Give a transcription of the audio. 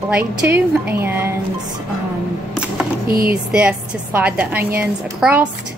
Blade to, and you use this to slide the onions across.